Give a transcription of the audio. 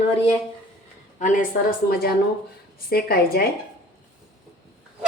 ન રહે અને સરસ મજાનું શેકાઈ જાય.